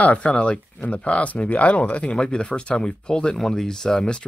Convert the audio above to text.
I've kind of like in the past, maybe, I don't know, I think it might be the first time we've pulled it in one of these mystery.